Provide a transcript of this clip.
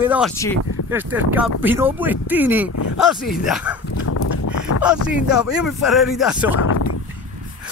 Veloci, questo è il campino Boettini. Oh sindaco, io mi farei da soldi.